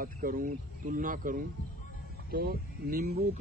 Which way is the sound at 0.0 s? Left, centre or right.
Right.